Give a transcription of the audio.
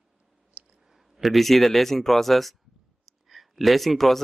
Let me see the lasing process. Lasing process.